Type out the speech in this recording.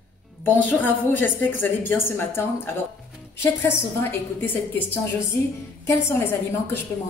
Bonjour à vous, j'espère que vous allez bien ce matin. Alors, j'ai très souvent écouté cette question, Josie, quels sont les aliments que je peux manger?